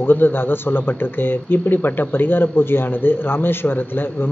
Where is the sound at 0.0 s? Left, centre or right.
Left.